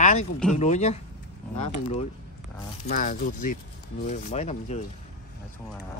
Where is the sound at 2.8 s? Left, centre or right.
Left.